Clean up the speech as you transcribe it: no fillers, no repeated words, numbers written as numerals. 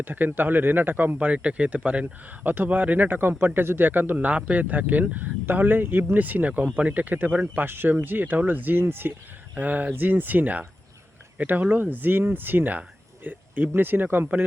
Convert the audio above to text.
থাকেন তাহলে রেনাটা কোম্পানিটা খেতে পারেন, অথবা রেনাটা কোম্পানিটা যদি একান্ত না পেয়ে থাকেন তাহলে ইবনে সিনা কোম্পানিটা খেতে পারেন 500 mg। এটা হলো জিনসিনা, এটা হলো জিনসিনা, ইবনে সিনা কোম্পানির।